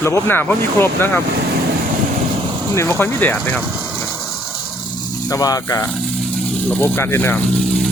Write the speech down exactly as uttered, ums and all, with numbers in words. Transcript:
ระบบน้ำเขามีครบนะครับ นี่มันค่อยมีแดดนะครับ แต่ว่ากะ ระบบการเทน้ำ